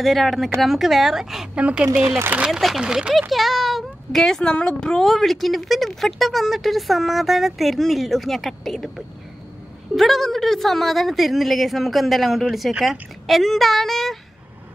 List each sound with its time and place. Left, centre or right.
0.0 s speech: centre
1.6 s speech: centre